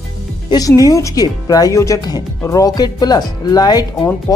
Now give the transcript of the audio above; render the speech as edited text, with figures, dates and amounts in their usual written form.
इस न्यूज के प्रायोजक हैं rocket plus light on.